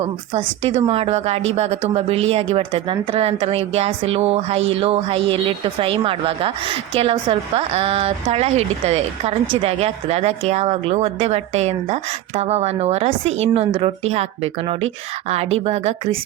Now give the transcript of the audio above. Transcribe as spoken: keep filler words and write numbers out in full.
First ಇದು ಮಾಡುವಾಗ ಅಡಿಭಾಗ ತುಂಬ ಬಿಳಿಯಾಗಿ ಬರ್ತದೆ. ನಂತರ ನಂತರ ನೀವು gas low high low ಹೈಯಲ್ಲಿಟ್ಟು fry ಮಾಡುವಾಗ ಕೆಲವು ಸ್ವಲ್ಪ ತಳ ಹಿಡಿತದೆ, ಕರಂಚಿದಾಗೆ ಆಗ್ತದೆ. ಅದಕ್ಕೆ ಯಾವಾಗಲೂ ಒದ್ದೆ ಬಟ್ಟೆಯಿಂದ ತವವನ್ನು ಒರೆಸಿ ಇನ್ನೊಂದು ರೊಟ್ಟಿ ಹಾಕಬೇಕು. ನೋಡಿ, ಆ ಅಡಿಭಾಗ ಕ್ರಿಸ್ಪಿ.